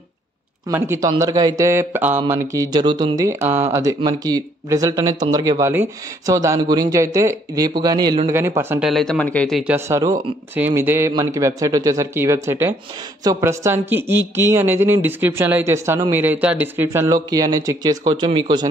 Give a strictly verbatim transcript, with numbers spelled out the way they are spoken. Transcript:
మనకి తొందరగా అయితే మనకి జరుగుతుంది, అదే మనకి రిజల్ట్ అనేది తొందరగా ఇవ్వాలి. సో దాని గురించి అయితే రేపు కానీ ఎల్లుండి కానీ పర్సంటైల్ అయితే మనకైతే ఇచ్చేస్తారు. సేమ్ ఇదే మనకి వెబ్సైట్ వచ్చేసరికి ఈ వెబ్సైటే. సో ప్రస్తుతానికి ఈ కీ అనేది నేను డిస్క్రిప్షన్లో అయితే ఇస్తాను, మీరైతే ఆ డిస్క్రిప్షన్లో కీ అనేది చెక్ చేసుకోవచ్చు. మీ క్వశ్చన్.